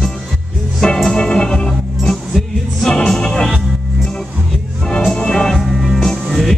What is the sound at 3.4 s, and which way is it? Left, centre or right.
Music, centre.